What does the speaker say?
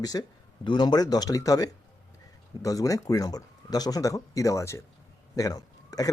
24-এ 2 নম্বরে 10টা লিখতে হবে, 10 গুণে 20 নম্বর। 10টা প্রশ্ন দেখো কী দেওয়া আছে, দেখে নাও। একের।